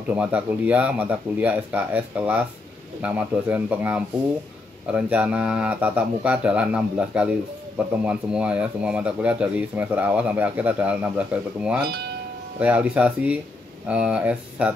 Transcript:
Mata kuliah, SKS, kelas, nama dosen pengampu, rencana tatap muka adalah 16 kali pertemuan semua ya. Semua mata kuliah dari semester awal sampai akhir adalah 16 kali pertemuan. Realisasi S1.